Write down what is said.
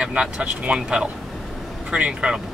Have not touched one pedal. Pretty incredible.